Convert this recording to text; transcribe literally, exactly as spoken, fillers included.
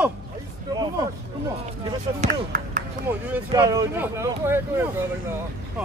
Come on, come on. Give us a few. Come on, you interrupt. Come on. No, go ahead, go ahead, brother. No.